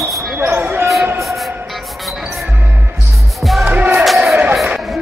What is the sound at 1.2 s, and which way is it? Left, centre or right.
Music, centre.